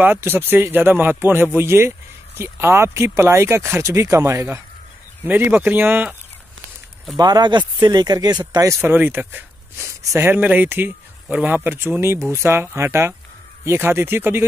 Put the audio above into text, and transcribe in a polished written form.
बात जो सबसे ज़्यादा महत्वपूर्ण है वो ये कि आपकी पलाई का खर्च भी कम आएगा। मेरी बकरियां 12 अगस्त से लेकर के 27 फरवरी तक शहर में रही थी और वहाँ पर चूनी, भूसा, आटा ये खाती थी। कभी कभी।